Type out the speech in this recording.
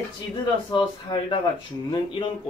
찌들어서 살다가 죽는 이런.